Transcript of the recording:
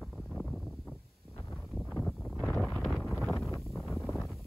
(no speech)